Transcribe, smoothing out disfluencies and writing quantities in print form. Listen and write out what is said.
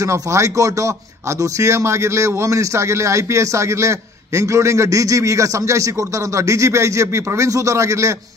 Of high court, ಅದು CM ಆಗಿರಲಿ, home minister ಆಗಿರಲಿ, IPS ಆಗಿರಲಿ, ಇನ್ಕ್ಲೂಡಿಂಗ್ DG, ಈಗ ಸಮಜಾಯಿಸಿ ಕೊಡ್ತಾರಂತ DGP, IGP Praveen Sudhar ಆಗಿರಲಿ.